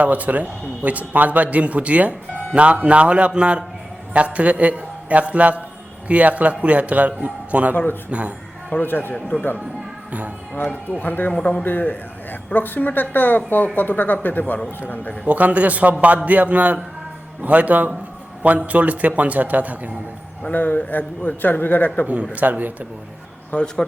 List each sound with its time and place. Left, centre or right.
0.0 s a man's voice: right
8.8 s a man's voice: left
10.1 s speech: right
10.5 s speech: left
11.0 s a man's voice: left
15.3 s a man's voice: right
20.5 s a man's voice: left
22.0 s a man's voice: right
23.5 s a man's voice: left